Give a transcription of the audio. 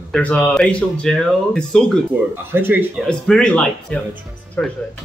There's a facial gel. It's so good for hydration. Yeah, it's very light. Yeah. Try. Try, try.